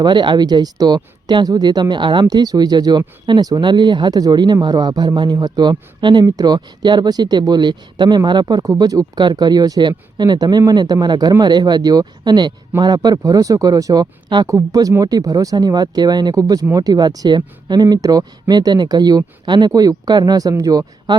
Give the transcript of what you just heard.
સવારે આવી જઈશ, તો ત્યાં સુધી તમે આરામથી સૂઈ જજો. અને સોનાલીએ હાથ જોડીને મારો આભાર માન્યો હતો. અને મિત્રો, ત્યાર પછી તે બોલી, તમે મારા પર ખૂબ જ ઉપકાર કર્યો છે અને તમે મને તમારા ઘરમાં રહેવા દો અને મારા પર ભરોસો કરો છો. આ ખૂબ જ મોટી ભરોસાની વાત કહેવાય અને ખૂબ જ મોટી વાત છે. અને મિત્રો, મેં તેને કહ્યું, આને કોઈ ઉપકાર ન સમજો. આ.